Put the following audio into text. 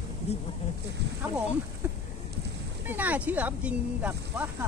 ครับผม ไม่น่าเชื่อครับยิงแบบว่า